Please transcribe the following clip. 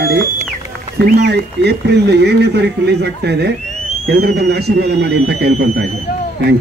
ಮಾಡಿ. Cinema April 7ನೇ ತಾರೀಕು release ಆಗ್ತಾ ಇದೆ. ಎಲ್ಲರೂ ಬಂದು ಆಶೀರ್ವಾದ ಮಾಡಿ ಅಂತ ಕೇಳ್ಕೊಂತಾ ಇದ್ದೀನಿ. Thank.